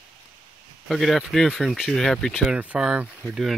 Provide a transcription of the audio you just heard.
Well, good afternoon from Two Happy Children Farm. We're doing